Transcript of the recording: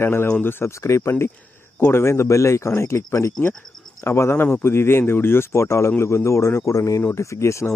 சேனலை வந்து சப்ஸ்கிரைப் பண்ணி கூடவே இந்த பெல் ஐக்கானை கிளிக் பண்ணிக்கோங்க. அப்போ தான் நம்ம புதிதே இந்த வீடியோஸ் போட்டாலும் உங்களுக்கு வந்து உடனுக்குடனே நோட்டிஃபிகேஷன்.